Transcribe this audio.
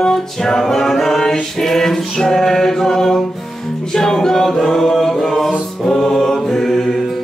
Ciała Najświętszego, wziął go do gospody.